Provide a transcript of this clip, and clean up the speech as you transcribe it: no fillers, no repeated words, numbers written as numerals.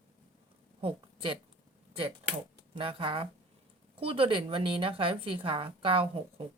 6776 นะคะ คู่ตัวเด่นวันนี้นะคะ FC ค่ะ966